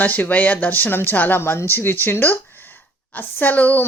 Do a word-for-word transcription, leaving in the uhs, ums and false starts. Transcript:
శివయ్య దర్శనం చాలా మంచిగా ఇచ్చిండు అస్సలు.